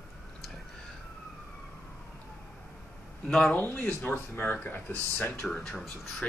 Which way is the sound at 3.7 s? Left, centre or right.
Left.